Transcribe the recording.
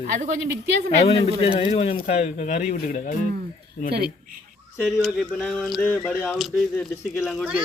அது கொஞ்சம் வித்தியாசமா. அது கொஞ்சம் வித்தியாசம். இது கொஞ்சம் கறி விட்டு கிடக்கு அது. சரி. சரி, ஓகே. இப்போ நாங்கள் வந்து படி அவுட்டு இது டிஷ்ஷுக்கு எல்லாம் கொட்டி.